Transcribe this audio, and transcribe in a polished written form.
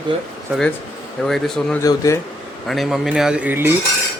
सगळेच. हे बघा, इथे सोनल जेवते आणि मम्मीने आज इडली.